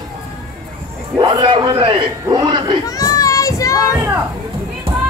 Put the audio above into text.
One lap remaining. Who will it be? Come on, Asia.